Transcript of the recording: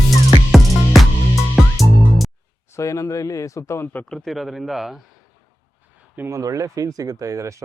So ಏನಂದರೆ ಇಲ್ಲಿ ಸುತ್ತ ಒಂದು ಪ್ರಕೃತಿ ಇರೋದ್ರಿಂದ ನಿಮ್ಗೊಂದು ಒಳ್ಳೆ ಫೀಲ್ ಸಿಗುತ್ತೆ ಈ.